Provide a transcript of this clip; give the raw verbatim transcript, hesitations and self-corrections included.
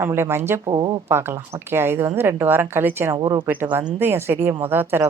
நம்மளுடைய மஞ்சள் பூ பார்க்கலாம். ஓகே, இது வந்து ரெண்டு வாரம் கழித்து நான் ஊருக்கு போயிட்டு வந்து என் செடியை மொதல் தடவை.